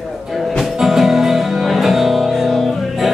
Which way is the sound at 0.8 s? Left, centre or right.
Centre.